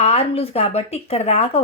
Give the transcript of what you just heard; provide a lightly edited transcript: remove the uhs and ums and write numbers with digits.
Arm loose కాబట్టి ఇక్కడ దాకా.